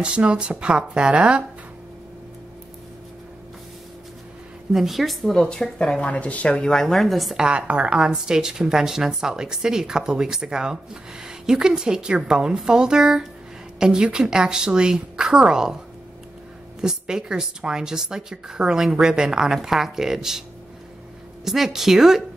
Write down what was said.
To pop that up. And then here's the little trick that I wanted to show you. I learned this at our onstage convention in Salt Lake City a couple weeks ago. You can take your bone folder and you can actually curl this baker's twine just like you're curling ribbon on a package. Isn't that cute?